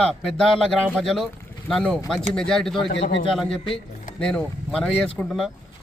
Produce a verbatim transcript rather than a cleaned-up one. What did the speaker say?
పెద్దార్ల గ్రామ ప్రజలు నన్ను మంచి మెజారిటీతో గెలిపించాలని చెప్పి నేను మనవి చేసుకుంటున్నా.